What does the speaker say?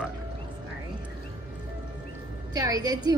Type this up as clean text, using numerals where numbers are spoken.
Sorry. Sorry, did too.